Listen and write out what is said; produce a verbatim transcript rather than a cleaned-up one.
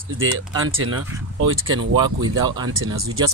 the antenna, or it can work without antennas. We just